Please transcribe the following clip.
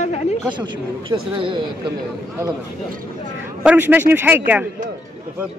Ur mecmac-nni mecḥal yegga?